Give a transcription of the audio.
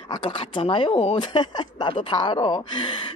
아까 갔잖아요. 나도 다 알아.